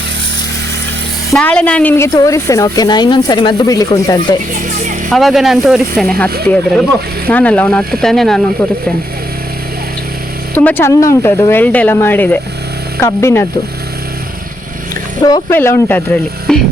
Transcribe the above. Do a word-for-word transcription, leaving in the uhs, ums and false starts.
ನಾಳೆ ನಾನು ನಿಮಗೆ ತೋರಿಸ್ತೇನೆ, ಓಕೆನಾ? ಇನ್ನೊಂದ್ಸರಿ ಮದ್ದು ಬಿಡ್ಲಿಕ್ಕೆ ಉಂಟಂತೆ, ಅವಾಗ ನಾನು ತೋರಿಸ್ತೇನೆ ಹತ್ತಿ ಅದರಲ್ಲಿ. ನಾನಲ್ಲ, ಅವನು ಹತ್ತುತ್ತಾನೆ, ನಾನು ತೋರಿಸ್ತೇನೆ. ತುಂಬ ಚಂದ ಉಂಟು ಅದು, ವೆಲ್ಡ್ ಎಲ್ಲ ಮಾಡಿದೆ ಕಬ್ಬಿನದ್ದು, ರೋಪ್ ಎಲ್ಲ ಉಂಟು ಅದರಲ್ಲಿ.